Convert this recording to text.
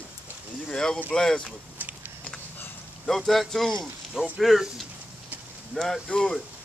And you can have a blast with it. No tattoos, no piercings. Do not do it.